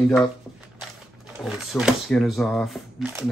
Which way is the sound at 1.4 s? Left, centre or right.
Centre.